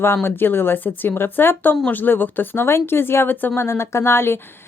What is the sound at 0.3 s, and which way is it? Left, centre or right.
A woman's voice, left.